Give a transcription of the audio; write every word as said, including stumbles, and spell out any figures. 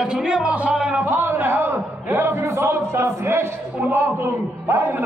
Der Turniermarschall, ein erfahrener Herr, der dafür sorgt, dass Recht und Ordnung bei den